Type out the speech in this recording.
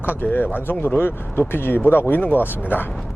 하게 완성도를 높이지 못하고 있는 것 같습니다.